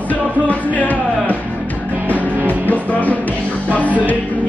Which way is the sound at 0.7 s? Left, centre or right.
Left.